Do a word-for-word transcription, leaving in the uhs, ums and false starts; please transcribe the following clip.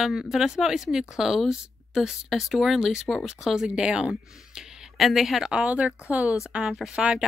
Um, Vanessa bought me some new clothes. The a store in Lewisporte was closing down, and they had all their clothes on for five dollars.